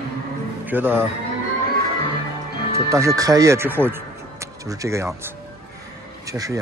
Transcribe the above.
觉得这但是开业之后就是这个样子，确实也。